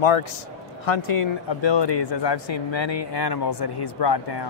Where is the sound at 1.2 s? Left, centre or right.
Left.